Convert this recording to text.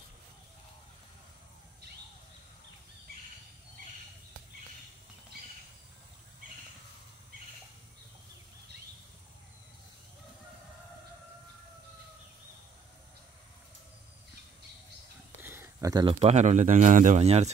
Hasta los pájaros les dan ganas de bañarse.